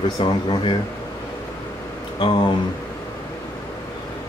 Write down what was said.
Songs on here.